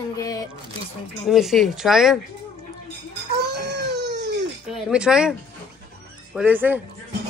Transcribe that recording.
Let me see. Try it. Let me try it. What is it?